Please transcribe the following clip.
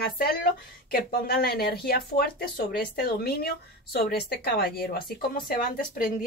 Hacerlo, que pongan la energía fuerte sobre este dominio, sobre este caballero. Así como se van desprendiendo.